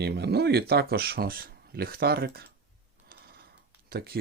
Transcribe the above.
Ну і також ось ліхтарик. Такий.